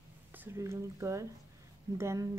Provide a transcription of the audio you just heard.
It's really good. Then